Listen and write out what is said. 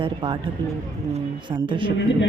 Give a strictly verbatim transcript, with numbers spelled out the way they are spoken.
పాఠకులు, సందర్శకులు.